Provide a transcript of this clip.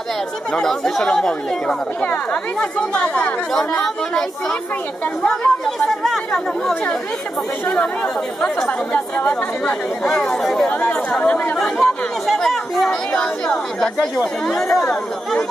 No, no, esos son los móviles que van a recorrer. A veces son los móviles y está el móvil, se rajan los móviles veces porque yo lo veo porque paso para ir a trabajar. Los móviles se rajan. La calle va a ser una cara.